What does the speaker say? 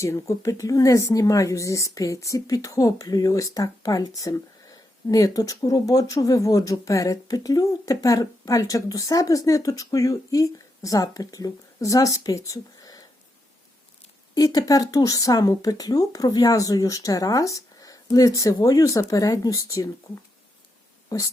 Стінку петлю не знімаю зі спиці, підхоплюю ось так пальцем ниточку робочу, виводжу перед петлю, тепер пальчик до себе з ниточкою і за петлю, за спицю. І тепер ту ж саму петлю пров'язую ще раз лицевою за передню стінку. Ось.